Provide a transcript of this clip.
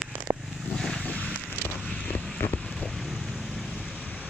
(no speech)